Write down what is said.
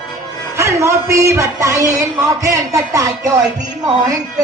คันหมอปี่บัดตายเห็น หมอแคนก็ตายจ่อย ผีหมอแห่งเก